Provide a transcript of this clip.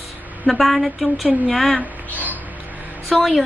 Nabanat yung tiyan niya. So, ngayon,